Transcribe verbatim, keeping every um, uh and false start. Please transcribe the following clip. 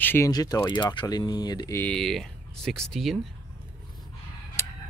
Change it, or you actually need a sixteen.